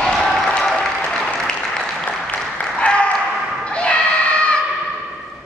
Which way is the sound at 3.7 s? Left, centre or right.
Centre.